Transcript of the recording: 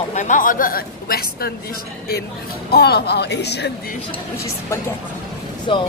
My mom ordered a Western dish in all of our Asian dish, which is spaghetti. So.